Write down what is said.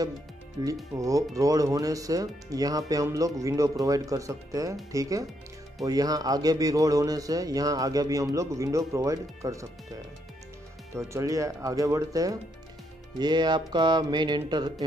Road होने से यहाँ पे हम लोग विंडो प्रोवाइड कर सकते हैं, ठीक है। और यहाँ आगे भी रोड होने से यहाँ आगे भी हम लोग विंडो प्रोवाइड कर सकते हैं। तो चलिए आगे बढ़ते हैं। ये आपका मेन